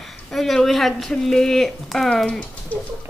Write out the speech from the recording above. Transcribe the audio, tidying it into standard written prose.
And then we had to meet.